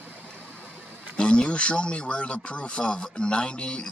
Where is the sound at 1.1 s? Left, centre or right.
Left.